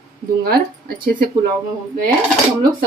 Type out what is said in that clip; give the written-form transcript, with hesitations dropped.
डूंगर अच्छे से पुलाव में हो गए। अब हम लोग।